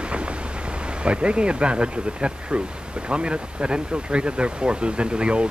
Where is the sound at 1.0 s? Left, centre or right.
Right.